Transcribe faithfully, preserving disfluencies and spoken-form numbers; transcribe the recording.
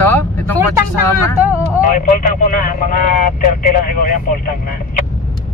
Ito? Itong kotse sa Full tank na nga Hummer? to, oo. Okay, full tank po na. Mga thirty lang siguro yan, full tank na.